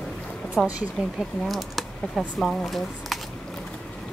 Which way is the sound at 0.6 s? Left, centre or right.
Centre.